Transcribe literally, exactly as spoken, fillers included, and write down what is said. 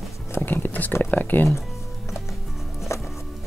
If I can get this guy back in.